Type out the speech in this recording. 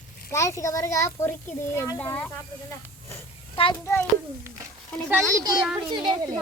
Guys, இங்க பாருங்க, பொரிக்குது. என்ன? சொல்லிட்டே.